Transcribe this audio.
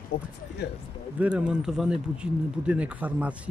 Wyremontowany budynek farmacji.